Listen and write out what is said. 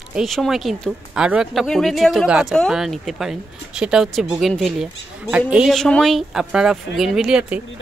এই সময় কিন্তু আরও একটা পরিচিত গাছ আপনারা নিতে পারেন, সেটা হচ্ছে বুগেনভেলিয়া। আর এই সময় আপনারা বুগেনভেলিয়াতে